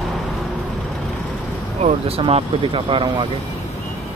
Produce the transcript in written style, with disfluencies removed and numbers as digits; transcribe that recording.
और जैसा मैं आपको दिखा पा रहा हूँ आगे।